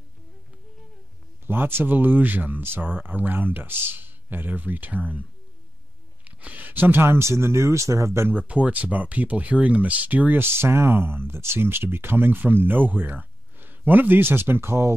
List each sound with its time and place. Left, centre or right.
1.5 s speech: right
6.2 s speech: right
8.3 s speech: right